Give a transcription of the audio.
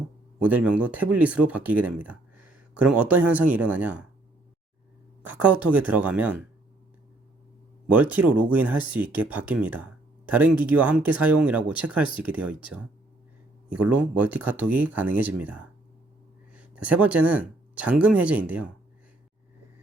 모델명도 태블릿으로 바뀌게 됩니다. 그럼 어떤 현상이 일어나냐? 카카오톡에 들어가면 멀티로 로그인 할 수 있게 바뀝니다. 다른 기기와 함께 사용이라고 체크할 수 있게 되어 있죠. 이걸로 멀티 카톡이 가능해집니다. 자, 세 번째는 잠금 해제인데요.